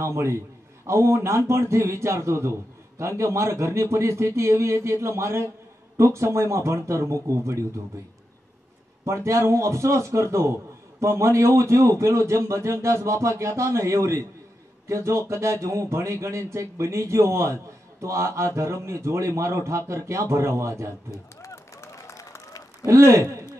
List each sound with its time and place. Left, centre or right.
0.0 s speech: right
9.0 s speech: right
21.1 s a sound: left
22.8 s speech: right